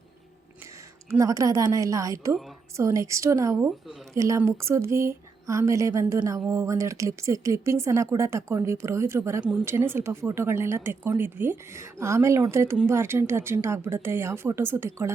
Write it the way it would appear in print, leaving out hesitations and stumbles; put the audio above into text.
ನವಗ್ರಹ ದಾನ ಎಲ್ಲ ಆಯಿತು. ಸೊ ನೆಕ್ಸ್ಟು ನಾವು ಎಲ್ಲ ಮುಗಿಸಿದ್ವಿ. ಆಮೇಲೆ ಬಂದು ನಾವು ಒಂದೆರಡು ಕ್ಲಿಪ್ಪಿಂಗ್ಸನ್ನು ಕೂಡ ತಕ್ಕೊಂಡ್ವಿ. ಪುರೋಹಿತರು ಬರೋಕ್ಕೆ ಮುಂಚೆನೇ ಸ್ವಲ್ಪ ಫೋಟೋಗಳನ್ನೆಲ್ಲ ತೆಕ್ಕೊಂಡಿದ್ವಿ. ಆಮೇಲೆ ನೋಡಿದ್ರೆ ತುಂಬ ಅರ್ಜೆಂಟ್ ಅರ್ಜೆಂಟ್ ಆಗಿಬಿಡುತ್ತೆ, ಯಾವ ಫೋಟೋಸು ತೆಕ್ಕೊಳ್ಳೋಕೆ.